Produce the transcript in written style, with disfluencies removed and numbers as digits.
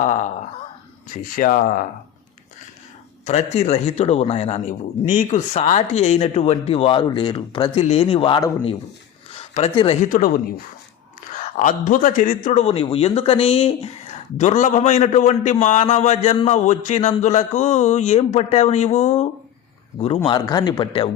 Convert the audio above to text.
శిష్యా, ప్రతిరహితుడవు నాయనా నీవు. నీకు సాటి అయినటువంటి వారు లేరు. ప్రతి లేని వాడవు నీవు, ప్రతిరహితుడవు నీవు, అద్భుత చరిత్రుడవు నీవు. ఎందుకని? దుర్లభమైనటువంటి మానవ జన్మ వచ్చినందులకు ఏం పట్టావు నీవు? గురు మార్గాన్ని పట్టావు.